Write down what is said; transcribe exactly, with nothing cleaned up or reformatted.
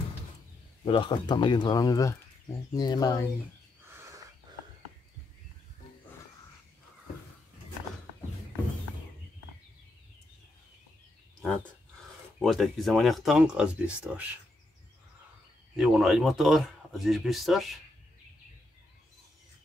Beleakadtam megint valamibe. Nyilván. Hát, volt egy üzemanyagtank, az biztos. Jó nagy motor, az is biztos.